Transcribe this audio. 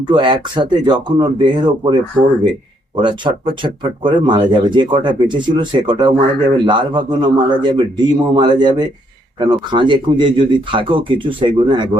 দুটো একসাথে যখন ওর দেহের ওপরে পড়বে, ওরা ছটফট ছটফট করে মারা যাবে। যে কটা বেঁচে ছিল সে কটাও মারা যাবে, লার্ভাগুলো মারা যাবে, ডিমও মারা যাবে। কেন খাঁজে খুঁজে যদি থাকেও কিছু, সেগুলো একবার।